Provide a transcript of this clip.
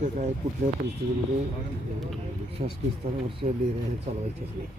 काय कुठल्या परिस्थितीमध्ये शासकीय स्तरावरच्या डेऱ्या ह्या चालवायच्याच नाही.